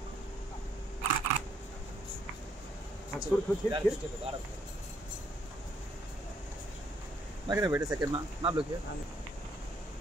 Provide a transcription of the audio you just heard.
Ma'am, can I wait a second, ma'am? Ma'am, look here.